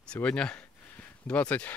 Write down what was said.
Сегодня 20.